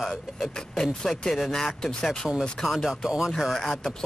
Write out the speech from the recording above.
inflicted an act of sexual misconduct on her at the